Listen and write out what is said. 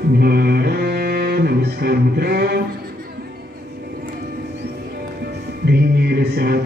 12। नमस्कार मुद्रा। धीरे से हाथ।